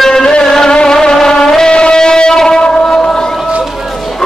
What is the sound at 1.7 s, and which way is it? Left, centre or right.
Music, left.